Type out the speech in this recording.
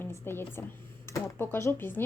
Мені здається. От, покажу пізніше.